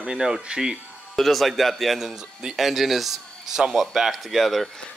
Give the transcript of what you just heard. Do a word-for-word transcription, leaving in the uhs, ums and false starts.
Let me know cheap. So just like that, the engine's, the engine is somewhat back together.